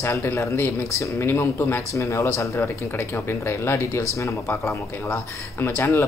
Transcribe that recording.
சேலரியிலேருந்து minimum to maximum எவ்வளோ salary வரைக்கும் கிடைக்கும் அப்படின்ற எல்லா டீட்டெயில்ஸுமே நம்ம பார்க்கலாம், ஓகேங்களா? நம்ம சேனலில்.